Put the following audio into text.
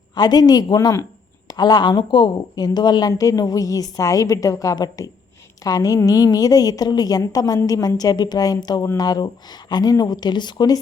అది నీ గుణం. అలా అనుకోవు. ఎందువల్లంటే నువ్వు ఈ సాయి బిడ్డవు కాబట్టి. కానీ నీ మీద ఇతరులు ఎంతమంది మంచి అభిప్రాయంతో ఉన్నారు అని నువ్వు తెలుసుకొని.